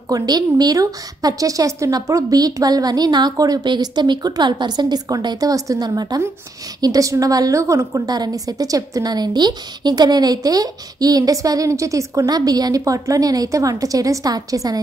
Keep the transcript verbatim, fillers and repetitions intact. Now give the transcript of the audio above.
కొనుక్కోండి. మీరు పర్చేస్ చేస్తున్నప్పుడు బీ ట్వెల్వ్ అని నా కోడ్ ఉపయోగిస్తే మీకు twelve percent discount అయితే వస్తుందన్నమాట. ఇంట్రెస్ట్ ఉన్న వాళ్ళు కొనుక్కుంటారనేసి అయితే చెప్తున్నానండి. ఇంకా నేనైతే ఈ ఇండస్ వ్యాలీ నుంచి తీసుకున్న బిర్యానీ పాట్లో నేనైతే వంట చేయడం స్టార్ట్ చేశాను.